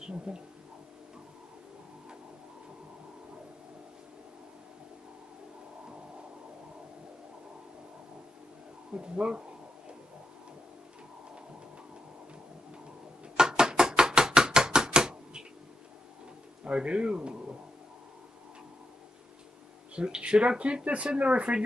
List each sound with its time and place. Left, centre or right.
0.0 s speech: right
8.9 s speech: right
13.4 s chopping: centre
16.6 s a man's voice: right
20.0 s speech: right